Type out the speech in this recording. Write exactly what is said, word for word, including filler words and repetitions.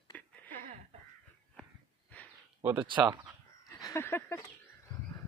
बहुत अच्छा।